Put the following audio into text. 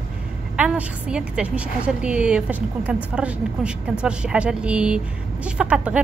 أنا شخصيا كتعجبني شي حاجة اللي فاش نكون كنتفرج، نكون كنتفرج شي حاجة اللي ماشي فقط غير.